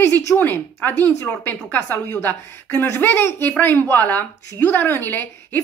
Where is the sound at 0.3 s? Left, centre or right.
Left.